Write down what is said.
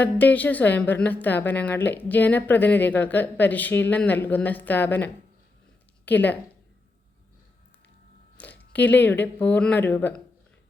തദ്ദേശ സ്വയംഭരണ സ്ഥാപനങ്ങളിലെ ജനപ്രതിനിധികൾക്ക് പരിശീലനം നൽകുന്ന സ്ഥാപനം? കില. കിലയുടെ പൂർണ്ണരൂപം?